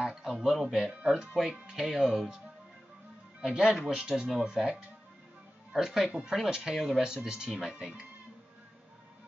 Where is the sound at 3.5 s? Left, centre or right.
Centre.